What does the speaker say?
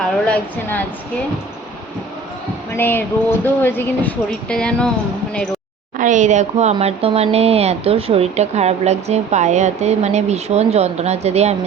ভালো লাগছে না আজকে, মানে রোদও হয়েছে কিন্তু শরীরটা যেন মানে। আর এই দেখো আমার তো মানে এত শরীরটা খারাপ লাগছে, পায়ে হাতে মানে ভীষণ যন্ত্রণা হচ্ছে। দিয়ে আমি।